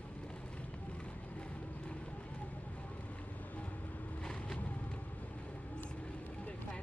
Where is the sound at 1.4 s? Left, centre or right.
Left.